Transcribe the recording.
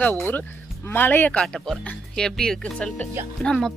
ஒரு மலையை காட்ட போகிறேன், எப்படி இருக்குன்னு சொல்லிட்டு. நம்ம.